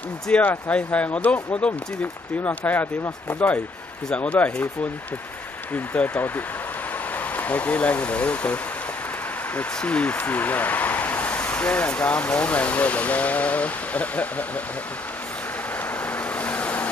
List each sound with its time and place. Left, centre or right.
0.3 s speech: left
5.9 s speech: left
9.6 s speech: centre
16.3 s vehicle: centre